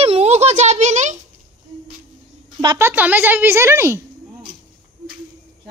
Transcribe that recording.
ମୁଁ କଣ ଚା ପିଇନି? ବାପା, ତମେ ଚା ପିଇ ସାରିଲଣି?